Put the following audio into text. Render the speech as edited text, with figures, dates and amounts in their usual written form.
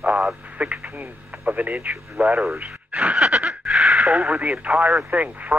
16th of an inch letters over the entire thing, front.